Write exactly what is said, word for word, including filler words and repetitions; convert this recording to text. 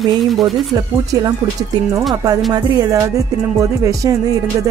மேயும் போது சில பூச்சியெல்லாம் பிடிச்சி தின்னும். அப்போ அது மாதிரி ஏதாவது தின்னும்போது விஷம் எதுவும் இருந்தது.